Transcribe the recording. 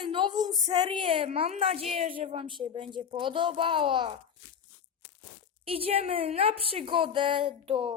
Nową serię. Mam nadzieję, że wam się będzie podobała. Idziemy na przygodę do